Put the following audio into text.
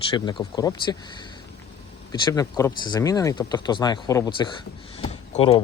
Підшипника в коробці. Підшипник в коробці замінений, тобто, хто знає хворобу цих коробок.